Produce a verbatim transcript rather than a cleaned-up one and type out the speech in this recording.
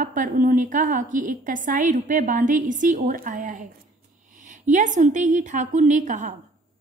पर उन्होंने कहा कि एक कसाई रुपए बांधे इसी ओर आया है। यह सुनते ही ठाकुर ने कहा।